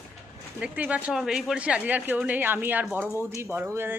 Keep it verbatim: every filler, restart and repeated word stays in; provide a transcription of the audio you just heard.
দেখতেই পাচ্ছ আমরা বেরিয়ে পড়েছি, আজকে আর কেউ নেই, আমি আর বড় বৌদি। বড় বৌদি।